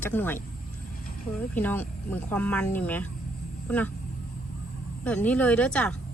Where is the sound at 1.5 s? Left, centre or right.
Centre.